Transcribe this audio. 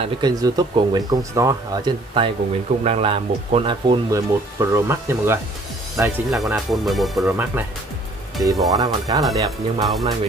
Với kênh YouTube của Nguyễn Cung Store, ở trên tay của Nguyễn Cung đang là một con iPhone 11 Pro Max nha mọi người. Đây chính là con iPhone 11 Pro Max này. Thì vỏ đang còn khá là đẹp, nhưng mà hôm nay Nguyễn